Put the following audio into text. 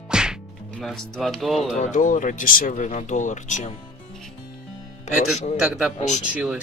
У нас 2 доллара. 2 доллара дешевле на доллар, чем это тогда получилось.